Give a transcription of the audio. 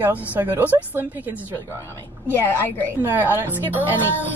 Girls are so good. Also, Slim Pickens is really growing on me. Yeah, I agree. No, I don't skip any.